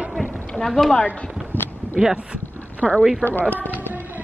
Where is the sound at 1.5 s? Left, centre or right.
Left.